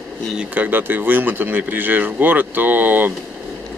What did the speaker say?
И когда ты вымотанный приезжаешь в город, то